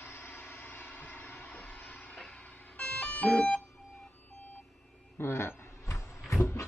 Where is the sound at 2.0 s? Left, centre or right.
Left.